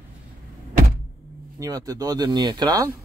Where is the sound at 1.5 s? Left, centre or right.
Centre.